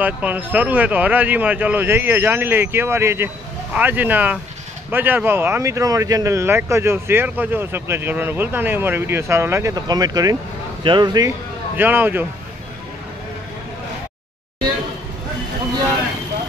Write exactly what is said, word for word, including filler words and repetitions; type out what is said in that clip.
પણ શરૂ છે, તો હરાજીમાં ચલો જઈએ, જાણી લઈએ કેવા રહે છે આજના બજાર ભાવ. આ મિત્રો, મારી ચેનલને લાઈક કરજો, શેર કરજો, સબસ્ક્રાઈબ કરવાનું ભૂલતા નહીં. અમારો વિડીયો સારો લાગે તો કમેન્ટ કરીને જરૂરથી જણાવજો.